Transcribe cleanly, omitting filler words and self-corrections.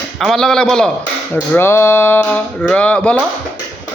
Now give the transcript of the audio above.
আমার লগে লগে বলো, র র বলো।